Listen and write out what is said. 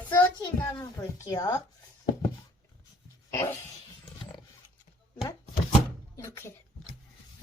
소진 한번 볼게요. 네? 이렇게.